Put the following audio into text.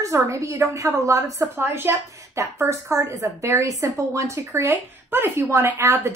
Or maybe you don't have a lot of supplies yet, that first card is a very simple one to create. But if you want to add the